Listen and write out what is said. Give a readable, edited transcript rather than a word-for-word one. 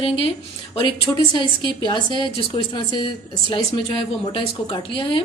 करेंगे। और एक छोटे साइज की प्याज है जिसको इस तरह से स्लाइस में जो है वो मोटा इसको काट लिया है।